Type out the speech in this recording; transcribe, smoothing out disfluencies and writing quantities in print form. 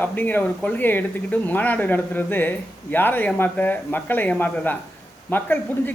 அப்படிங்கிற ஒரு கொள்கையை எடுத்துக்கிட்டு மாநாடு நடத்துறது யாரை ஏமாற்ற? மக்களை ஏமாற்ற தான். மக்கள் புரிஞ்சு.